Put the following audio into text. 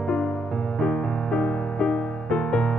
(no speech)